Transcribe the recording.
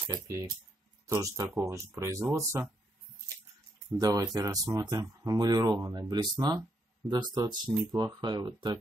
копеек. Тоже такого же производства. Давайте рассмотрим. Эмалированная блесна. Достаточно неплохая. Вот так.